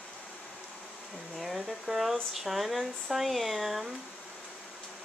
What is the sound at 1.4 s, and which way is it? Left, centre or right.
Speech, centre.